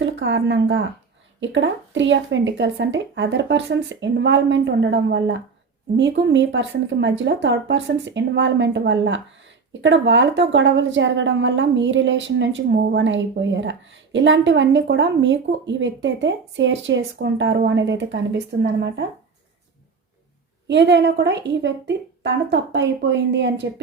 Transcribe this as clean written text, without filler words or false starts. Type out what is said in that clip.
కారణంగా ఇక్కడ three of pentacles అంటే other persons involvement ఉండడం వల్ల, మీకు మీ పర్సన్కి మధ్యలో third persons involvement వల్ల, ఇక్కడ వాళ్ళతో గొడవలు జరగడం వల్ల మీ రిలేషన్ నుంచి మూవ్ ఆన్ అయిపోయారా, ఇలాంటివన్నీ కూడా మీకు ఈ వ్యక్తి అయితే షేర్ చేసుకుంటారు అనేది అయితే కనిపిస్తుంది అనమాట. ఏదైనా కూడా ఈ వ్యక్తి తను తప్పు అయిపోయింది అని చెప్పి.